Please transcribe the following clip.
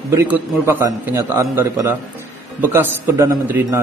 Berikut merupakan kenyataan daripada bekas Perdana Menteri.